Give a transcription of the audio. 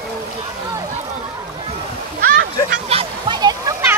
À, thằng Gần quay đến lúc nào.